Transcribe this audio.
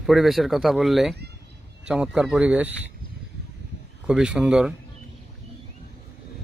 পরিবেশের কথা বললে চমৎকার পরিবেশ, খুবই সুন্দর।